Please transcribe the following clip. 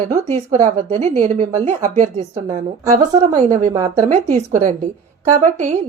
తీసుకురావద్దని నేను మిమ్మల్ని అభ్యర్థిస్తున్నాను. అవసరమైనవి మాత్రమే తీసుకురండి. కాబట్టి.